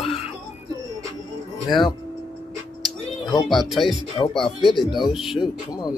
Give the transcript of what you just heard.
Yeah. I hope I taste it. I hope I feel it though. Shoot, come on.